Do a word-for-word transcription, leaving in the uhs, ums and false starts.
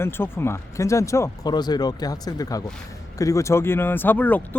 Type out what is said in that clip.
초품아 괜찮죠? 걸어서 이렇게 학생들 가고, 그리고 저기는 사블록도.